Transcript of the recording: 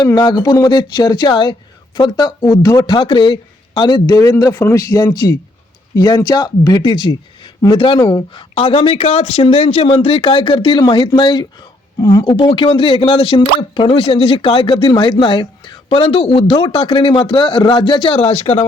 नागपूरमध्ये चर्चा आहे फक्त उद्धव ठाकरे आणि देवेंद्र फडणवीस यांच्या भेटीची. मित्रांनो, आगामी काळात शिंदेचे मंत्री काय करतील माहीत नाही, उपमुख्यमंत्री एकनाथ शिंदे फडणवीस यांच्याशी काय करतील माहीत नाही, परंतु उद्धव ठाकरेंनी मात्र राज्याच्या राजकारणामध्ये.